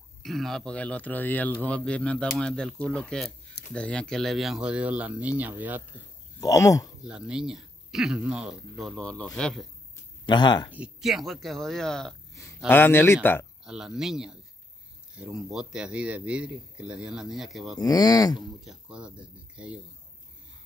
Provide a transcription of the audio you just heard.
No, porque el otro día los me andaban del culo que decían que le habían jodido las niñas, fíjate. ¿Cómo? Las niñas. No, los jefes. Ajá. ¿Y quién fue que jodió a Danielita? A las niñas. Era un bote así de vidrio que le decían a las niñas que va con muchas cosas desde que ellos.